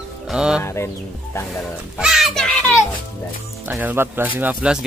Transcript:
Oh. Kemarin tanggal 14 15. Tanggal 14 15.